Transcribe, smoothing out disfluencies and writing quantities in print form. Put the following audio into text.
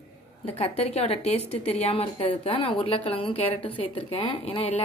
இந்த கத்தரிக்காயோட டேஸ்ட்டு தெரியாமல் இருக்கிறது தான் நான் உருளைக்கிழங்கும் கேரட்டும் சேர்த்துருக்கேன். ஏன்னா எல்லா